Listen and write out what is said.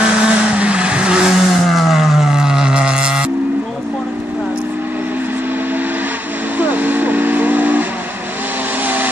No fora de prazo.